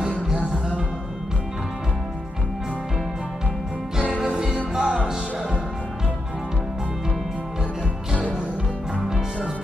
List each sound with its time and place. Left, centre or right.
4.3 s music: centre